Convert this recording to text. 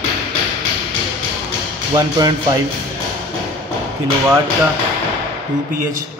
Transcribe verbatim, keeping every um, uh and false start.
One point five kilowatt का to P H.